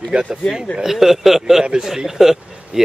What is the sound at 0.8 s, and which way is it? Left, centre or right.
Speech, centre.